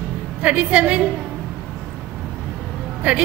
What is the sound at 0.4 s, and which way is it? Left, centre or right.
Speech, centre.